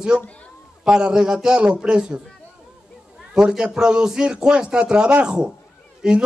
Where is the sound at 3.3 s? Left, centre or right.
Centre.